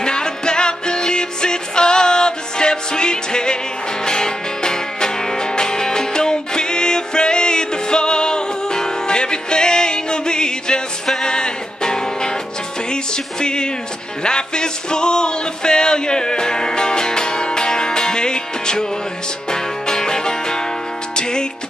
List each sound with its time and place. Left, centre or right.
0.0 s music: left